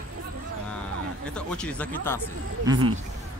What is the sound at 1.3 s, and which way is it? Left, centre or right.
Speech, centre.